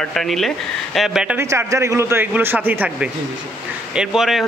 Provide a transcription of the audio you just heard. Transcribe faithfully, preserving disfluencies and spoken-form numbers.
নিলে battery, charger এগুলো তো এগুলোর সাথেই থাকবে। এরপরে।